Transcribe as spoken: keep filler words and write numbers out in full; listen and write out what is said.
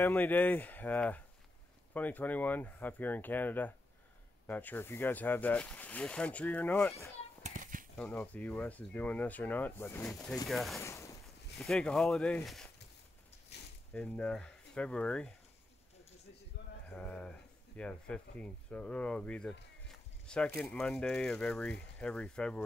Family Day, uh, twenty twenty-one up here in Canada. Not sure if you guys have that in your country or not. Don't know if the U S is doing this or not, but we take a we take a holiday in uh, February. Uh, yeah, the fifteenth. So it'll be the second Monday of every every February.